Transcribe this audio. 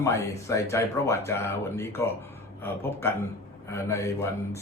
ใหม่ใส่ใจพระวาจาวันนี้ก็ พบกัน ในวัน